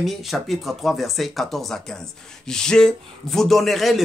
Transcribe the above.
Chapitre 3, verset 14 à 15. Je vous donnerai le